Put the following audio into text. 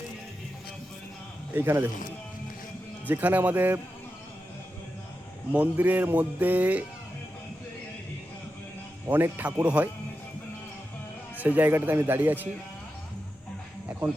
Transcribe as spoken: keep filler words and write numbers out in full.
এইখানে দেখুন, যেখানে আমাদের মন্দিরের মধ্যে অনেক ঠাকুর হয়, সেই জায়গাটাতে আমি দাঁড়িয়ে আছি এখন।